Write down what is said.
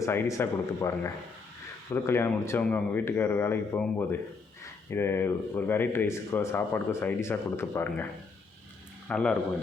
சைடிஷாக கொடுத்து பாருங்கள். புது கல்யாணம் முடித்தவங்க அவங்க வீட்டுக்காரர் வேலைக்கு போகும்போது இதை ஒரு வெரைட்டி ரைஸுக்கோ சாப்பாடுக்கோ சைடிஷாக கொடுத்து பாருங்கள், நல்லாயிருக்கும் இது.